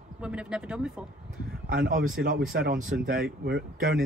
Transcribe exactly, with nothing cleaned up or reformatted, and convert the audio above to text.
women have never done before. And obviously, like we said on Sunday, we're going